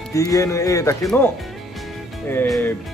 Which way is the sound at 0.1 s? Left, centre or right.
Centre.